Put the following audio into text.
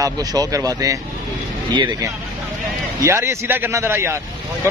आपको शो करवाते हैं। ये देखें यार, ये सीधा करना जरा यार।